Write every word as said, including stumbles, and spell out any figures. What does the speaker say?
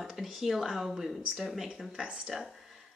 And heal our wounds, don't make them fester.